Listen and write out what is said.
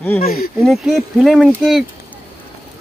इनकी फिल्म इनकी।